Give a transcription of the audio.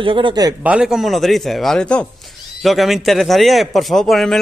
Yo creo que vale como nodriza, vale todo. Lo que me interesaría es, por favor, ponerme.